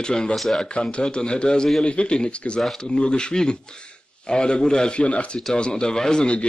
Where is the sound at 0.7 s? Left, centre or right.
Centre.